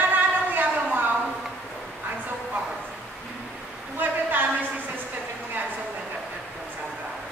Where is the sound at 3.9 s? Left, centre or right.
Right.